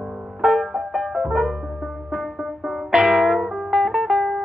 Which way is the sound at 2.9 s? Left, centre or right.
Right.